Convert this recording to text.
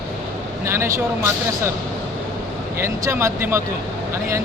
Dnyaneshwar Mhatre sir यांच्या माध्यमातून आणि.